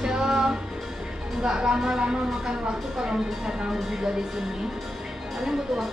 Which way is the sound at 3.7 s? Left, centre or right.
Centre.